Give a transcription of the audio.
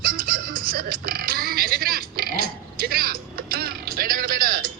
సరే.